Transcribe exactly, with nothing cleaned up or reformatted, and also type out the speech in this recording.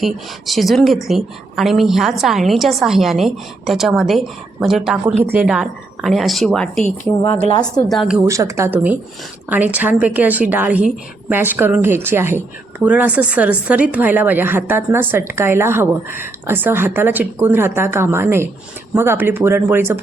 शिजून घेतली आणि मी ह्या चाळणीच्या साह्याने त्याच्यामध्ये म्हणजे टाकून घेतली डाळ आणि अशी वाटी किंवा ग्लाससुद्धा घेऊ शकता तुम्ही आणि छानपैकी अशी डाळ ही मॅश करून घ्यायची आहे. पुरण असं सरसरीत व्हायला पाहिजे, हातात ना सटकायला हवं, असं हाताला चिटकून राहता कामा नये. मग आपली पुरणपोळीचं.